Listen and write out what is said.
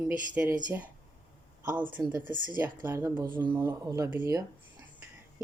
25 derece altındaki sıcaklarda bozulma olabiliyor.